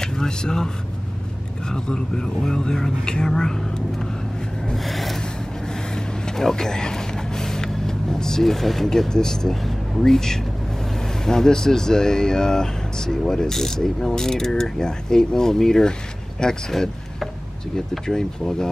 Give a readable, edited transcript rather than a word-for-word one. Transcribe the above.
Myself, got a little bit of oil there on the camera. Okay, let's see if I can get this to reach. Now this is a let's see, what is this, 8 millimeter? Yeah, 8 millimeter hex head to get the drain plug off.